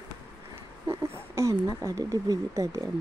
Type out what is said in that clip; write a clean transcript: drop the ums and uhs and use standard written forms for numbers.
Enak ada di bunyi tadi enak.